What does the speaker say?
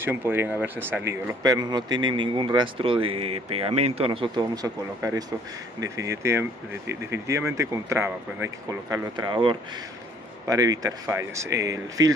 Podrían haberse salido. Los pernos no tienen ningún rastro de pegamento. Nosotros vamos a colocar esto definitivamente con traba, pues hay que colocarlo al trabador para evitar fallas. El filtro.